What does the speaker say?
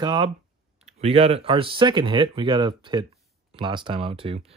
Cobb. We got our second hit. We got a hit last time out too.